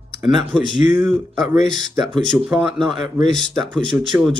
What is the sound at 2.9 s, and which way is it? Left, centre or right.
Speech, centre.